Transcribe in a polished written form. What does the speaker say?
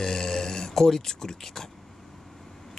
氷作る機械。